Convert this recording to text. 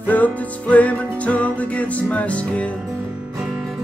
Felt its flaming tongue against my skin.